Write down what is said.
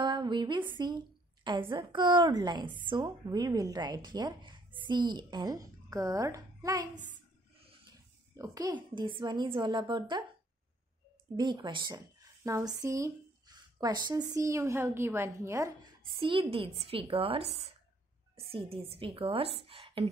We will see as a curved line. So we will write here CL, curved lines. Okay, this one is all about the B question. Now see question C you have given here. See these figures. See these figures and